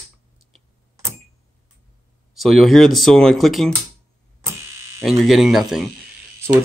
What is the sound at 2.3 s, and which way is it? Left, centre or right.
Speech, centre.